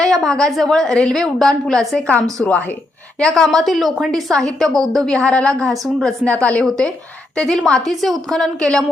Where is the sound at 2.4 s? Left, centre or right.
Left.